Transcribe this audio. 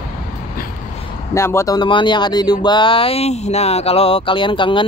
Nah, buat teman-teman yang ada di Dubai, nah kalau kalian kangen